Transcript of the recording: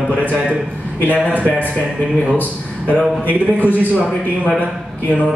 पऱ्यो, चाहे त्यो 11th batsman पनि होस्। र एकदमै खुसी छु आफ्नो टिमबाट कि उनीहरू।